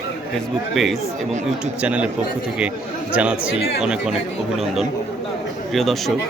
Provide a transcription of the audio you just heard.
Facebook page এবং YouTube চ্যানেলের পক্ষ থেকে জানাচ্ছি অনেক অনেক অভিনন্দন। প্রিয় দর্শক,